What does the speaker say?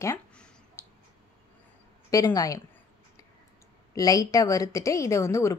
பெருங்காயம் லைட்டாக வறுத்துட்டு இதை வந்து ஒரு